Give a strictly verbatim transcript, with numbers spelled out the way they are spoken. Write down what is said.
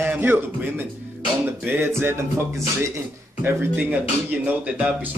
All the women on the beds that I'm fucking sitting. Everything I do, you know that I be.